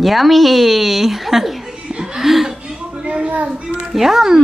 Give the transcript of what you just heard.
Yummy! Yum.